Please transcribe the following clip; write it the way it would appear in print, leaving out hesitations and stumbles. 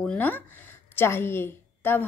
बोलना चाहिए। तब।